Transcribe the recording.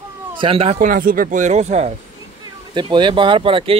Si andás con las superpoderosas, te podés bajar para aquella.